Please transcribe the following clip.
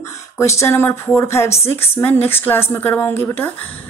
Question number 4, 5, 6 मैं next class में करवाऊंगी बेटा।